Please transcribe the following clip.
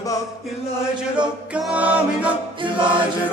About Elijah coming up, Elijah.